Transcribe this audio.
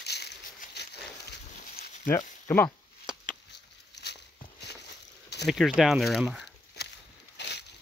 Yep, come on. Take yours down there, Emma.